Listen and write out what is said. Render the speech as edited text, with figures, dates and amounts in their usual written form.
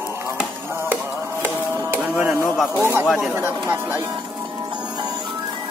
Ban bana no bako wa de la.